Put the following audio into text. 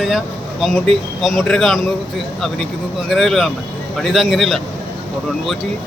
കഴിഞ്ഞാൽ മമ്മൂട്ടിനെ കാണുന്നു, അഭിനയിക്കുന്നു, അങ്ങനെയല്ല കാണുന്നത്. പക്ഷേ ഇതങ്ങനെയല്ല. കൊടുമൺ പോറ്റി.